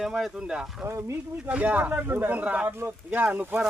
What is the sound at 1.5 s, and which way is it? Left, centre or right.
Speech, right.